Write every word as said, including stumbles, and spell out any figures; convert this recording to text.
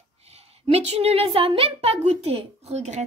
Mais tu ne les as même pas goûtés, regrette.